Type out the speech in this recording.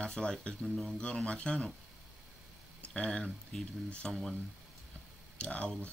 I feel like it's been doing good on my channel, and he's been someone that I would look.